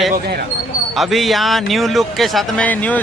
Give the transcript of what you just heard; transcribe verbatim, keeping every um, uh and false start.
अभी यहाँ new look के साथ में न्यू।